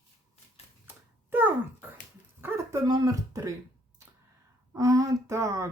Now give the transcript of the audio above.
Так, карта номер 3. Так.